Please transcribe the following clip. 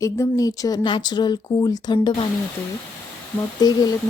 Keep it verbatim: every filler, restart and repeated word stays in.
एकदम nature natural cool थंड पाणी होतं हे. मग ते गेलेत.